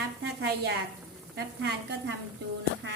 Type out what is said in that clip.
ถ้าใครอยากรับทานก็ทำดูนะคะ